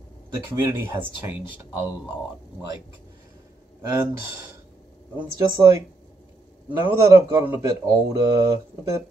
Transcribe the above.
The community has changed a lot, like, and it's just like, now that I've gotten a bit older, a bit